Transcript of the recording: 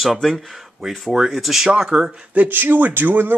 Something, wait for it, it's a shocker, that you would do in the